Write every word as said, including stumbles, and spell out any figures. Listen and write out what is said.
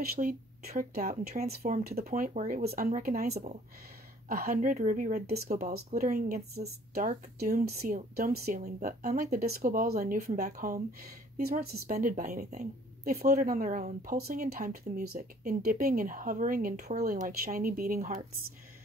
Lavishly tricked out and transformed to the point where it was unrecognizable. A hundred ruby red disco balls glittering against this dark, doomed ceil- dome ceiling, but unlike the disco balls I knew from back home, these weren't suspended by anything. They floated on their own, pulsing in time to the music, and dipping and hovering and twirling like shiny beating hearts.